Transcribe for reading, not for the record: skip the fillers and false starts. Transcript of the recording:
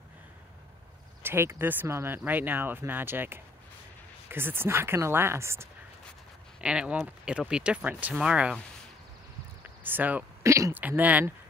Take this moment right now of magic, because it's not going to last, and it'll be different tomorrow. So, and then